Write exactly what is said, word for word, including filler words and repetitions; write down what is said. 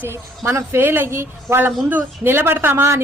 మనం ఫెయిల్ అయ్యి వాళ్ళ ముందు నిలబడతామా అని.